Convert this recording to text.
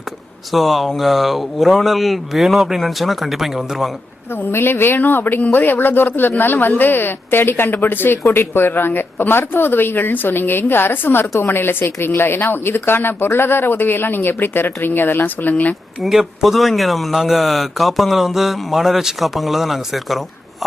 So அவங்க உறவினர்கள் வேணும் அப்படின்னு நினச்சாங்கன்னா கண்டிப்பாக இங்கே வந்துருவாங்க. அது உண்மையிலே வேணும் அப்படிங்கும்போது எவ்வளவு தூரத்துல இருந்தாலும் வந்து தேடி கண்டுபிடிச்சு கூட்டிட்டு போயிடுறாங்க. இப்ப மருத்துவ உதவிகள்னு சொன்னீங்க, எங்க அரசு மருத்துவமனையில சேர்க்கறீங்களா? ஏன்னா இதுக்கான பொருளாதார உதவியெல்லாம் நீங்க எப்படி திரட்டுறீங்க, அதெல்லாம் சொல்லுங்களேன். இங்கே பொதுவாக இங்கே நாங்கள் காப்பங்களை வந்து மாநகராட்சி காப்பங்களை தான் நாங்கள் சேர்க்கிறோம்.